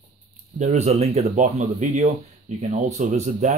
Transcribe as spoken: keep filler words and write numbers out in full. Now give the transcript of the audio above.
There is a link at the bottom of the video. You can also visit that.